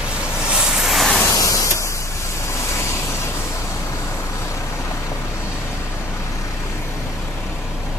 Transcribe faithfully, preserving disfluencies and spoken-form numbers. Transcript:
(no speech)